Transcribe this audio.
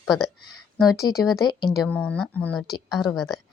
30. 120 into 3 360.